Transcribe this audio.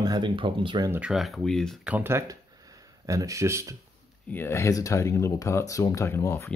I'm having problems around the track with contact, and it's just hesitating in little parts, so I'm taking them off.